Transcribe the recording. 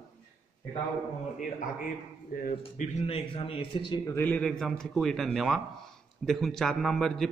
এটাও এর আগে বিভিন্ন এক্সামে এসেছে, রেলের এক্সাম থেকেও এটা নেওয়া। দেখুন 4 নাম্বার যে